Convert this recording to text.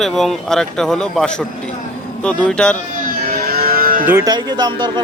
এবং আরেকটা হলো 62। তো দুইটাই কি দাম দরকার?